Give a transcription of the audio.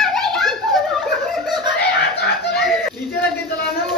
नीचे रख के चलाना।